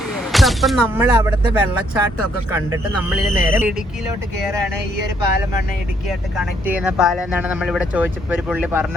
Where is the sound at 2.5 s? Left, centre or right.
Centre.